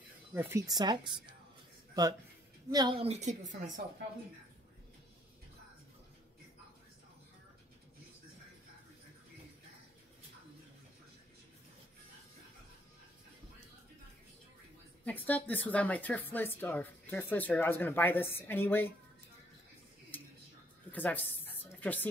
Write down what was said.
Or feet socks. But, no, I'm going to keep it for myself probably. Next up, this was on my thrift list, or I was going to buy this anyway. Because after seeing